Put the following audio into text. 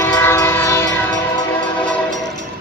(no speech)